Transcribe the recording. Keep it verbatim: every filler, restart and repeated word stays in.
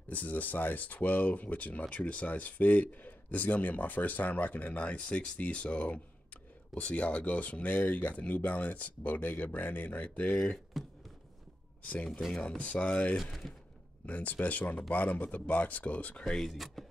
This is a size twelve, which is my true to size fit. This is gonna be my first time rocking a nine sixty, so we'll see how it goes from there. You got the New Balance Bodega branding right there. Same thing on the side. Nothing special on the bottom, but the box goes crazy.